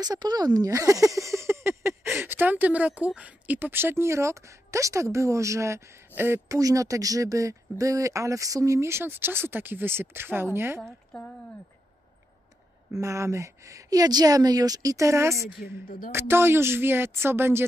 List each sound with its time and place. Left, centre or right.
0.0 s speech: right
0.7 s speech: right
6.5 s speech: right
11.1 s speech: centre
13.0 s speech: right